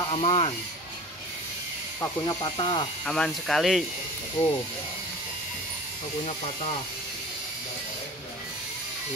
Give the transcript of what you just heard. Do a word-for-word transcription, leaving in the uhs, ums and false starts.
Aman. Pakunya patah. Aman sekali. Oh. Pakunya patah.